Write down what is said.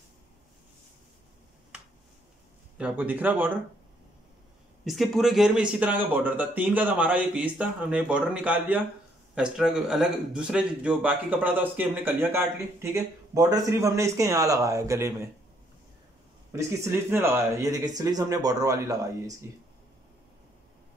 ये आपको दिख रहा है बॉर्डर, इसके पूरे घेर में इसी तरह का बॉर्डर था। 3 का हमारा ये पीस था, हमने बॉर्डर निकाल लिया एक्स्ट्रा अलग, दूसरे जो बाकी कपड़ा था उसकी हमने कलियां काट ली, ठीक है। बॉर्डर सिर्फ हमने इसके यहाँ लगाया है गले में, और इसकी स्लीव्स में लगाया है। ये देखिए स्लीव्स हमने बॉर्डर वाली लगाई है इसकी।